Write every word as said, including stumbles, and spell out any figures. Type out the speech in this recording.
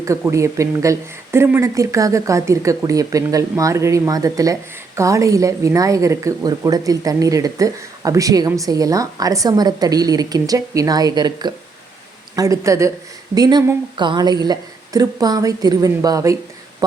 இருக்கக்கூடிய பெண்கள், திருமணத்திற்காக காத்திருக்கக்கூடிய பெண்கள் மார்கழி மாதத்தில் காலையில் விநாயகருக்கு ஒரு குடத்தில் தண்ணீர் எடுத்து அபிஷேகம் செய்யலாம், அரச மரத்தடியில் இருக்கின்ற விநாயகருக்கு. அடுத்தது தினமும் காலையில் திருப்பாவை திருவெண்பாவை.